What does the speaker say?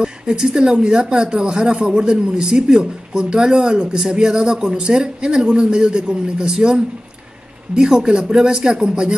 Existe la unidad para trabajar a favor del municipio, contrario a lo que se había dado a conocer en algunos medios de comunicación. Dijo que la prueba es que acompañaba.